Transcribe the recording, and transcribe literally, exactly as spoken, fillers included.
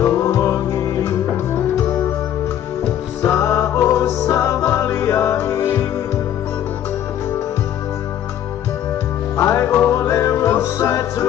Sa o savali ai. I ole rosa.